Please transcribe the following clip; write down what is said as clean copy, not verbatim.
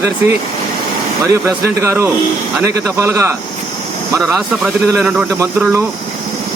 కార్యదర్శి మరియు ప్రెసిడెంట్ గారు అనేక దఫాలుగా మన రాష్ట్ర ప్రతినిధులైనటువంటి మంత్రులను,